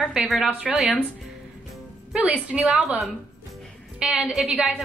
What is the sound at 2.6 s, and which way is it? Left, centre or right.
Speech, centre.